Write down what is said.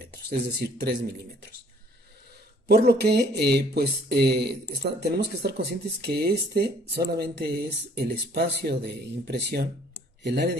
Es decir, 3 milímetros. Por lo que tenemos que estar conscientes que este solamente es el espacio de impresión, el área de